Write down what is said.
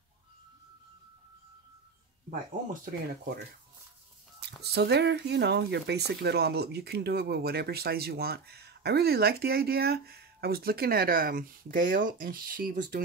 By almost 3 1/4. So there, you know, your basic little envelope. You can do it with whatever size you want. I really like the idea. I was looking at Gail, and she was doing